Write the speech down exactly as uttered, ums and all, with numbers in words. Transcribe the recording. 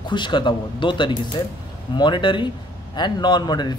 खुश करता वो दो तरीके से, monetary and non monetary.